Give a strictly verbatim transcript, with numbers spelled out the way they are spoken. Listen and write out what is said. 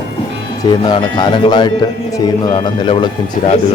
ചെയ്യുന്നതാണ്, കാലങ്ങളായിട്ട് ചെയ്യുന്നതാണ് നിലവിളക്കും ചിരാതുകളും.